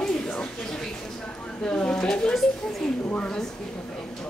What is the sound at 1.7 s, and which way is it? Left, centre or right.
Speech, centre.